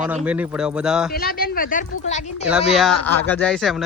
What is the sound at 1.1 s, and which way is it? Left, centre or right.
Speech, left.